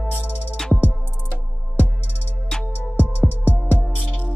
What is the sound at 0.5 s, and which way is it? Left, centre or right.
Music, centre.